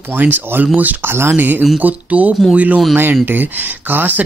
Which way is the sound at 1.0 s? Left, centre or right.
Right.